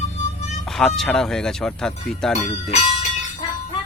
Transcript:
হাত ছাড়া হয়ে গেছে, অর্থাৎ পিতা নিরুদ্দেশ।